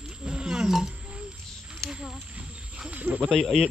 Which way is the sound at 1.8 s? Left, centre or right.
Centre.